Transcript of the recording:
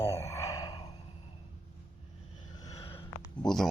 Будемо.